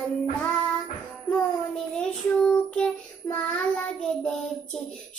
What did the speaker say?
সন্ধ্যা মনের সুখে মা লাগে দেখছি।